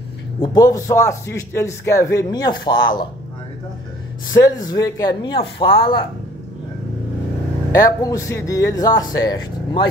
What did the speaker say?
O povo só assiste, eles querem ver minha fala. Aí tá certo. Se eles verem que é minha fala, é como se diz, eles assistem. Mas